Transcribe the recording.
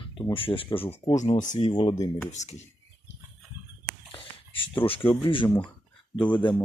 Тому що я ж кажу, в кожного свій Володимирівський. Ще трошки обріжемо, доведемо.